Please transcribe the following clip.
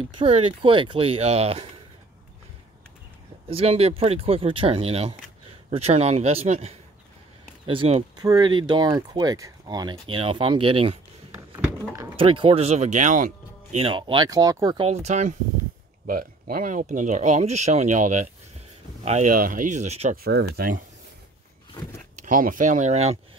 Pretty quickly, it's going to be a pretty quick return, you know. Return on investment is going to be pretty darn quick on it. You know, if I'm getting 3/4 of a gallon, you know, like clockwork all the time. But why am I opening the door? Oh, I'm just showing y'all that I use this truck for everything. Haul my family around.